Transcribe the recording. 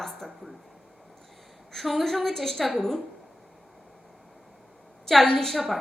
রাস্তা খুলবে। সঙ্গে সঙ্গে চেষ্টা করুন চালিশা পাঠ।